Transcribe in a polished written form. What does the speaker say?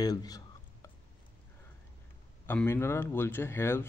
Helps, a mineral বলছে helps.